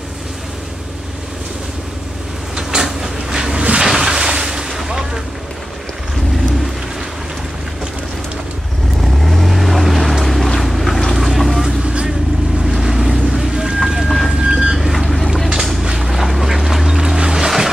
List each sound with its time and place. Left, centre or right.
2.5 s train: centre
3.5 s a sound: right
3.8 s a sound: centre
9.2 s vehicle: centre
10.2 s boat: centre
14.0 s rain: centre
14.4 s vehicle: centre
14.8 s boat: centre
15.8 s a sound: centre
16.1 s duck: centre
17.2 s music: centre